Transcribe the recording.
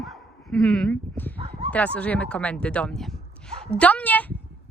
Teraz użyjemy komendy do mnie. Do mnie!